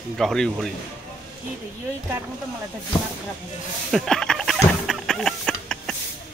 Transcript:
গাহৰি ভৰি। त्यही त, यही काट्नु त मलाई त दिमाग खराब हुन्छ।